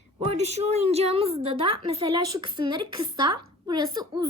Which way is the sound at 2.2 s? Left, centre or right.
Right.